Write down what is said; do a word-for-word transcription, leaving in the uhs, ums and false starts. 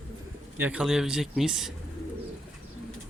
Yakalayabilecek miyiz?